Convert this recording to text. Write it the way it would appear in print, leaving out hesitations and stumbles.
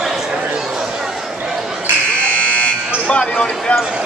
Put a body on him, Dallas.